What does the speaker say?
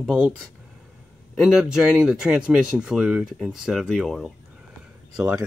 Bolts end up draining the transmission fluid instead of the oil. So like I